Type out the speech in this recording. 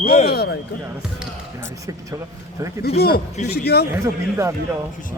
하나라니까. 그래, 알았어. 야, 이 새끼 저거 저 새끼 누구? 규식이 형? 계속 민다 밀어.